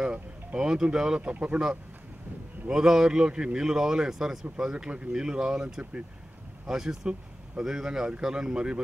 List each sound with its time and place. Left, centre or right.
0.0 s a sound: right
0.9 s speech: centre
1.3 s speech: right
2.7 s speech: centre